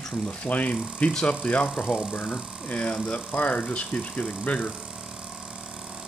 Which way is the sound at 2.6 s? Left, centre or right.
Left.